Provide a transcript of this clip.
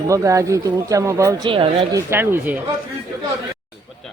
લગભગ આજે તો ઊંચામાં ભાવ છે, હરાજી ચાલુ છે.